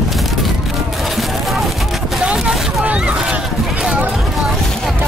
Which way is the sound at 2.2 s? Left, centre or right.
Centre.